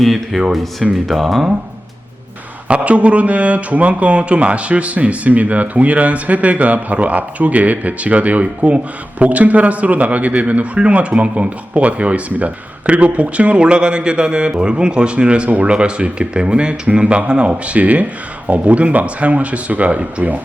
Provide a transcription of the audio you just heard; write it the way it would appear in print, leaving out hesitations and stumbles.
되어 있습니다. 앞쪽으로는 조망권 좀 아쉬울 수는 있습니다. 동일한 세대가 바로 앞쪽에 배치가 되어 있고 복층 테라스로 나가게 되면 훌륭한 조망권도 확보가 되어 있습니다. 그리고 복층으로 올라가는 계단은 넓은 거실에서 올라갈 수 있기 때문에 죽는 방 하나 없이 모든 방 사용하실 수가 있고요.